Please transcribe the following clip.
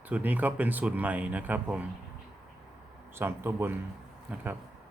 สูตรนี้ก็เป็นสูตรใหม่นะครับผม สามตัวบนนะครับ